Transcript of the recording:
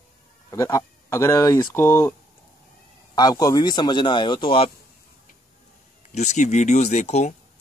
अगर इसको आपको अभी भी समझना आए हो तो आप जो उसकी वीडियोस देखो।